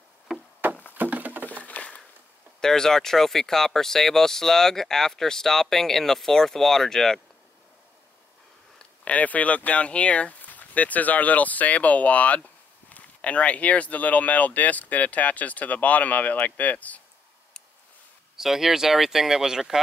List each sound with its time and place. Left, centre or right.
0.6 s a sound: right
0.9 s patter: right
1.6 s a sound: left
2.6 s speech: centre
8.7 s speech: left
18.3 s speech: centre